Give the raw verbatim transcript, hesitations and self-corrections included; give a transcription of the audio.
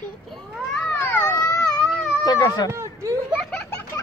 Cakasha.